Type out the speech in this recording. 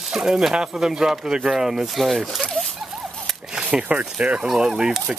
And half of them drop to the ground. That's nice. You're terrible at leaf.